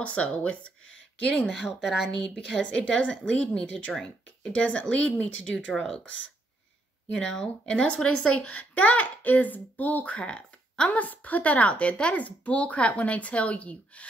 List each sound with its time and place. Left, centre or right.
0.0 s speech: left
1.5 s a woman's voice: centre
2.0 s a woman's voice: centre
2.6 s a woman's voice: left
7.1 s a woman's voice: centre; by 10.1 s left
10.1 s speech: left